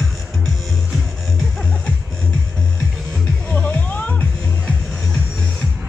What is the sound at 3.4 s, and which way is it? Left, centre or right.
Music, left.